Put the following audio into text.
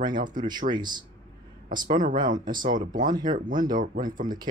Rang out through the trees. I spun around and saw the blonde-haired Wendol running from the